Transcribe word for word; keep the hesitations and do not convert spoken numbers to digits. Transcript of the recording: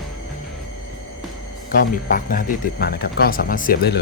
ก็มีปลั๊กนะฮะที่ติดมานะครับ ก็สามารถเสียบได้เลย